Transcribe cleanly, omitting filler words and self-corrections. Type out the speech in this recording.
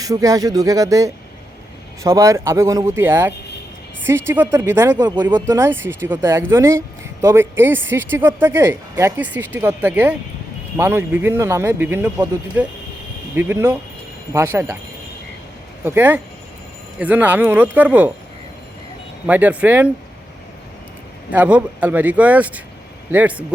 সুখে হাসে, দুঃখে কাঁদে, সবার আবেগ অনুভূতি এক। সৃষ্টিকর্তার বিধানে কোনো পরিবর্তন নাই, সৃষ্টিকর্তা একজনই। তবে এই সৃষ্টিকর্তাকে, একই সৃষ্টিকর্তাকে মানুষ বিভিন্ন নামে, বিভিন্ন পদ্ধতিতে, বিভিন্ন ভাষায় ডাকে। ওকে, এজন্য আমি অনুরোধ করব, my dear friend, above all my request, let's.